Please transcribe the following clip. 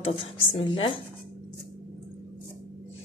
بسم الله.